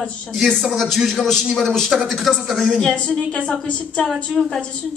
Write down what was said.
イエス様が十字架の死にまでも従ってくださったがゆえに、 예수님께서 그 십자가 죽음까지.